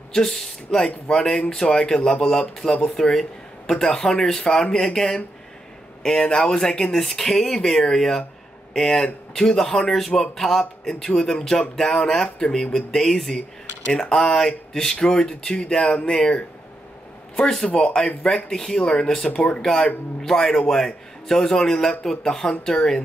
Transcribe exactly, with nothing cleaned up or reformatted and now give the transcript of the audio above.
Just like running so I could level up to level three. But the hunters found me again. And I was like in this cave area. And two of the hunters were up top and two of them jumped down after me with Daisy. And I destroyed the two down there. First of all, I wrecked the healer and the support guy right away. So I was only left with the hunter and